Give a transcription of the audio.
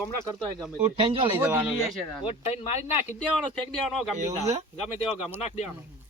હમણાં કરતો હોય ગમે તે. ઉઠાઈને જો લઈ જવાનો છે? ઓટ થઈને મારી નાખી જ દેવાનો, ફેંક દેવાનો ગમે એવું છે? ગમે તેવો ગામો નાખી દેવાનો.